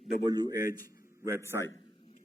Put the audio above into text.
website.